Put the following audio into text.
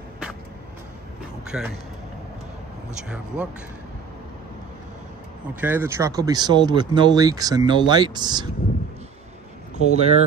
Okay, I'll let you have a look. Okay, the truck will be sold with no leaks and no lights. Cold air.